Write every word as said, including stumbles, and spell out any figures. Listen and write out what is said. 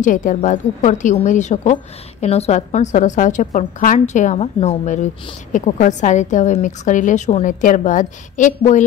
જાય ત્યારબાદ ઉપરથી ઉમેરી શકો, એનો સ્વાદ પણ સરસ આવે છે, પણ ખાંડ છે આમાં ન ઉમેરવી. એક વખત સારી રીતે હવે મિક્સ કરી લેશું અને ત્યારબાદ એક બોઇલ.